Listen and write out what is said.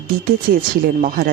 দিতে চেয়েছিলেন মহারাজ।